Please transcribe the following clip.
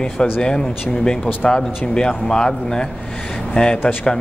Vem fazendo, um time bem postado, um time bem arrumado, né? Taticamente.